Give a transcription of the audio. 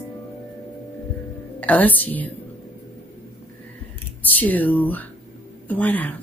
LSU to the White House.